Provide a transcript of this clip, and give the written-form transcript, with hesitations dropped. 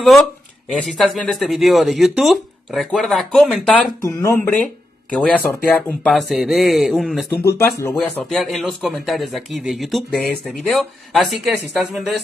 Si estás viendo este video de YouTube, recuerda comentar tu nombre, que voy a sortear un pase de un Stumble Pass. Lo voy a sortear en los comentarios de aquí de YouTube de este video. Así que si estás viendo esto,